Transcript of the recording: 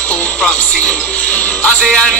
From sea. I say, and